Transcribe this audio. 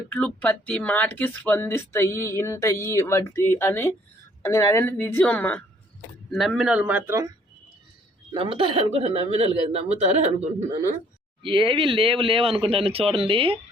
చెట్లు ప్రతి మాటకి స్పందిస్తాయి, ఇంటాయి వాటి అని నేను అదే నిజమమ్మా. నమ్మిన వాళ్ళు మాత్రం నమ్ముతారు అనుకుంటున్నాను, నమ్మిన వాళ్ళు కాదు నమ్ముతారు అనుకుంటున్నాను. ఏవి లేవు లేవు అనుకుంటాను. చూడండి.